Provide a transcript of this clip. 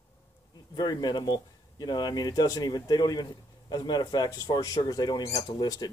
Very minimal. You know, I mean, it doesn't even, they don't even, as a matter of fact, as far as sugars, they don't even have to list it.